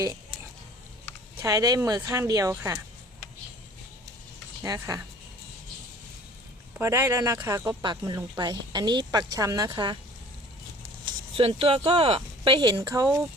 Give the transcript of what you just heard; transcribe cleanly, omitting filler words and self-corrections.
ใช้ได้มือข้างเดียวค่ะ นะคะ พอได้แล้วนะคะก็ปักมันลงไป อันนี้ปักชำนะคะ ส่วนตัวก็ไปเห็นเขา